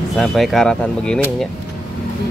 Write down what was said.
Sampai karatan begini nya.